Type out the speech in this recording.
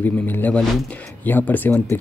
में मिलने वाली है। यहाँ पर 7।